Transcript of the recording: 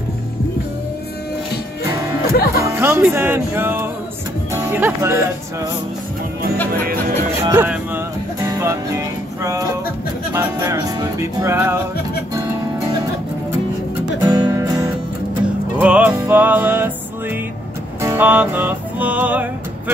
Comes and goes in plateaus. 1 month later, I'm a fucking pro. My parents would be proud. Or fall asleep on the floor.